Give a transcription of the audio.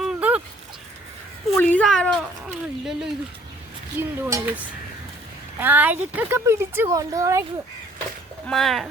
എന്ത് പുളി സാധനം അല്ലല്ലോ ഇത്. എന്തുകൊണ്ട് അഴുക്കൊക്കെ പിടിച്ച് കൊണ്ടുപോകണം.